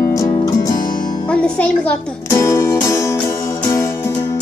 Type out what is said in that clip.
On the same as like the.